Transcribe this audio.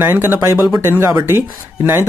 9 కన్నా పై బల్బు 10 కాబట్టి 9th.